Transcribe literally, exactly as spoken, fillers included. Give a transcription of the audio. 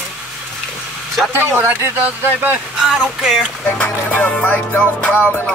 I tell you what I did the other day, bro. I don't care. Mike Jones.